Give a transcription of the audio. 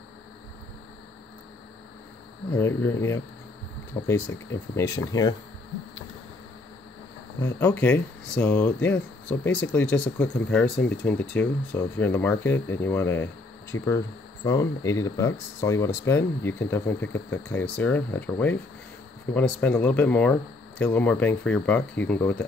All right, yep, it's all basic information here. But okay, so yeah, so basically just a quick comparison between the two. So if you're in the market and you want a cheaper phone, 80 bucks, that's all you want to spend, you can definitely pick up the Kyocera HydroWave. If you want to spend a little bit more, get a little more bang for your buck, you can go with the